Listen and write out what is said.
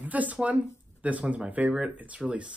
This one's my favorite. It's really